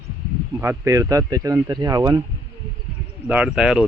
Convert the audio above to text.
भात पेरतात, त्याच्यानंतर हे हवन दाड तयार होत.